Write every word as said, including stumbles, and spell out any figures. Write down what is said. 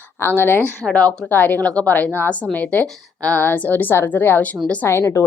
അങ്ങനെ ഡോക്ടർ കാര്യങ്ങളൊക്കെ പറയുന്നു. ആ സമയത്ത് ഒരു സർജറി ആവശ്യമുണ്ട്, സൈൻ ഇട്ട്.